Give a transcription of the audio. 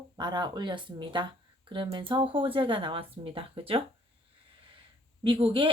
말아 올렸습니다. 그러면서 호재가 나왔습니다. 그죠? 미국의